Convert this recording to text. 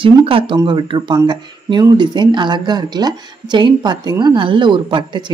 ஜிம்கா தொங்க விட்டுருப்பாங்க. New design அழகாக இருக்குல்ல. செயின் பார்த்தீங்கன்னா நல்ல ஒரு பட்டை செயின்.